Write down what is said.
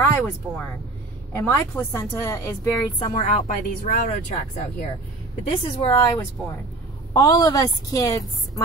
I was born. And my placenta is buried somewhere out by these railroad tracks out here. But this is where I was born. All of us kids,